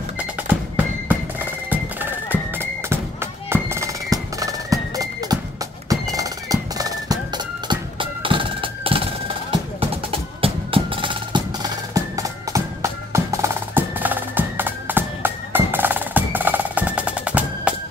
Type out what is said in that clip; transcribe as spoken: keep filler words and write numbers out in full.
(no speech)